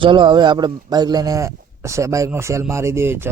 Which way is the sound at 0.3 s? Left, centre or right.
Right.